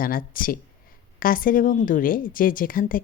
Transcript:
জানাচ্ছি। কাছের এবং দূরে যে যেখান থেকে।